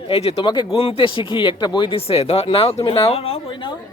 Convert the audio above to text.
এই যে তোমাকে গুনতে শিখি একটা বই দিছে, নাও তুমি নাও।